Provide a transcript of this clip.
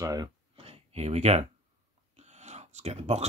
So here we go. Let's get the box.